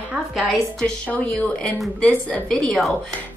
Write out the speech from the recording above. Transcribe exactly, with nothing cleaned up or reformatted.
I have, guys, to show you in this video.